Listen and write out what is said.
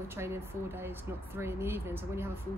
We're training 4 days, not 3 in the evening. So when you have a full